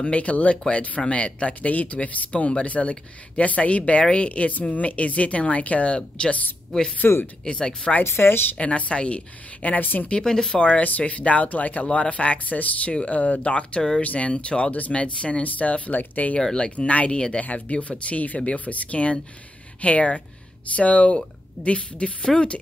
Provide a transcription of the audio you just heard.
Make a liquid from it, like they eat with spoon, but it's like the acai berry is eaten like just with food. It's like fried fish and acai. And I've seen people in the forest without like a lot of access to doctors and to all this medicine and stuff. Like they are like 90 and they have beautiful teeth and beautiful skin, hair. So the fruit